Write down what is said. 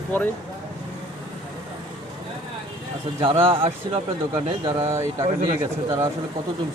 পরে। আচ্ছা, যারা আসছিল আপনার দোকানে, যারা এই টাকা নিয়ে গেছে, তারা আসলে কতজন?